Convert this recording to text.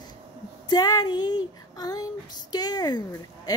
Daddy, I'm scared.